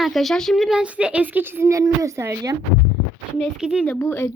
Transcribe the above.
Arkadaşlar, şimdi ben size eski çizimlerimi göstereceğim. Şimdi eski değil de bu.